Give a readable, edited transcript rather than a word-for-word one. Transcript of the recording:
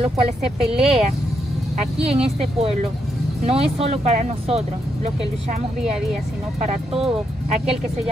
Los cuales se pelean aquí en este pueblo, no es solo para nosotros los que luchamos día a día, sino para todo aquel que se llama.